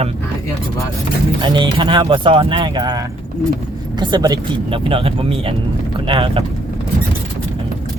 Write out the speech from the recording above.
อาเอียบว่า อันนี้คันห้าบ่ซ้อนหน้ากะ ก็สิบ่ได้กินดอกพี่น้องคันบ่มีอันคุณอากับ อัน